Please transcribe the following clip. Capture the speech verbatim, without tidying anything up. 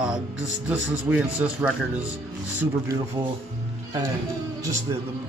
Uh, this Distance We Insist record is super beautiful, and just the, the,